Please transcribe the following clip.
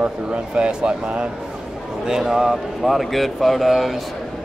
Or run fast like mine. And then a lot of good photos.